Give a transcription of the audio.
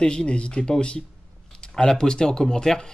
N'hésitez pas aussi à la poster en commentaire.